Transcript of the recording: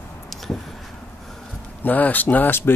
Nice, nice big.